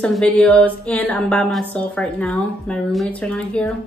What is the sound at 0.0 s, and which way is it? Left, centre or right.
Speech, centre.